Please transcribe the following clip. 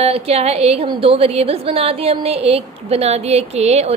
क्या है, एक हम दो वेरिएबल्स बना दिए हमने, एक बना दिए के और।